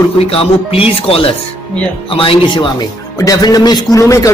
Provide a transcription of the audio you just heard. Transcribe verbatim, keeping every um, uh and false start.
कोई काम हो, please call us, हम आएंगे सेवा में। और डेफिनेटली हमने स्कूलों में।